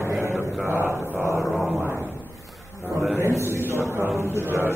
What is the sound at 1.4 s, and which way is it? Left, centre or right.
Speech, centre.